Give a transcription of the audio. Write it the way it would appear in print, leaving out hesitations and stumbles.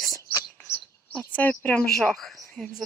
А це прям жах, як.